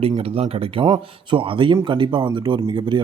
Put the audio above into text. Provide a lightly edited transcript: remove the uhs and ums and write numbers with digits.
அப்படிங்கிறது தான் கிடைக்கும். ஸோ அதையும் கண்டிப்பாக வந்துட்டு ஒரு மிகப்பெரிய